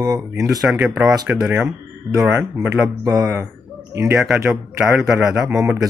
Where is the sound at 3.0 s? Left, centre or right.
Right.